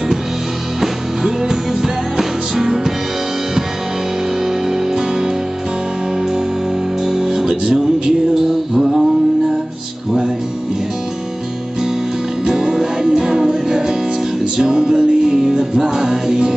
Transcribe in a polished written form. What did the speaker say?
Believe that you. But don't give up on us quite yet. I know right now it hurts, but don't believe the party.